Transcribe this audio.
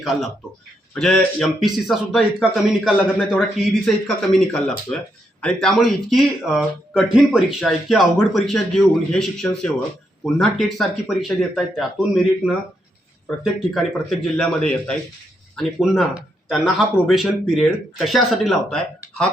निकाल लागतो. म्हणजे MPSCचा सुद्धा इतका कमी निकाल लागत नाही तेवढा TETचा इतका कमी निकाल लागतोय. आणि त्यामुळे इतकी कठीण परीक्षा, इतकी अवघड परीक्षा देऊन हे शिक्षण सेवक पुन्हा टेटसारखी परीक्षा देत आहेत, त्यातून मेरिटनं प्रत्येक ठिकाणी, प्रत्येक जिल्ह्यामध्ये येत आहेत आणि पुन्हा त्यांना हा प्रोबेशन पिरियड कशासाठी लावताय हा?